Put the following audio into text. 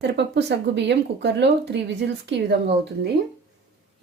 పెసరపప్పు సగ్గు బియ్యం కుక్కర్లో 3 విజిల్స్కి ఈ విధంగా అవుతుంది.